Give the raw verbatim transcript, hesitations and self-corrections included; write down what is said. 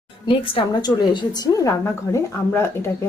Next আমরা চলে এসেছি রান্নাঘরে। আমরা এটাকে।